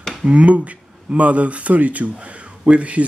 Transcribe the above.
Moog Mother 32 with his